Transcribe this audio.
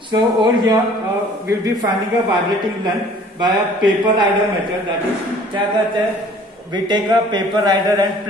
So over here we'll be finding a vibrating length by a paper rider method. That is, क्या करते हैं, we take a paper rider and